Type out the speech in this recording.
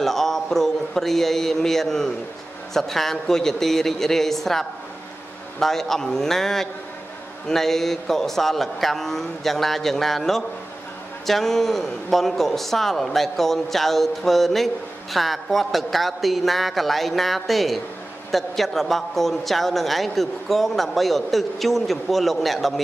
ល្អព្រោងព្រាយ មានស្ថានគួរជាទីរីករាយស្រាប់ ដោយអំណាចនៃកុសលកម្មយ៉ាងណាយ៉ាងណានោះ ចឹងបុណ្យកុសលដែលកូនចៅធ្វើនេះ ថាគាត់ទៅកើតទីណាកន្លែងណាទេ ទឹកចិត្តរបស់កូនចៅនឹងឯងគឺផ្គងដើម្បីឧទ្ទិសជូនចំពោះលោកអ្នកដ៏